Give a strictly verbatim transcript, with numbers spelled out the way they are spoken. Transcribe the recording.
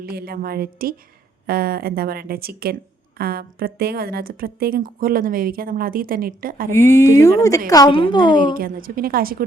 ഉള്ളിയെല്ലാം വഴറ്റി, എന്താ പറയണ്ടേ, ചിക്കൻ പ്രത്യേകം അതിനകത്ത് പ്രത്യേകം കുക്കറിലൊന്നും വേവിക്കാതെ നമ്മൾ അതിൽ തന്നെ ഇട്ട് അരപ്പിൽ കിടന്ന് അയ്യോ, ഇത് വേവിക്കില്ലേ, അങ്ങനെ കമ്പോ? വേവിക്കാമെന്ന് വെച്ചു. പിന്നെ കാശിക്കുട്ടി.